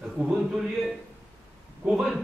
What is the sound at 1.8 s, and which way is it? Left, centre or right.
Speech, centre.